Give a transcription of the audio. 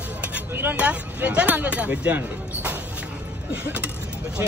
ఈ రెండా? వెజ్జా నాన్ వెజ్జా? వెజ్జా అండి.